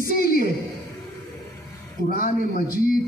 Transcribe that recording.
इसीलिए कुरान मजीद।